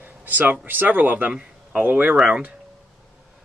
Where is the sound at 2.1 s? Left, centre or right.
Right.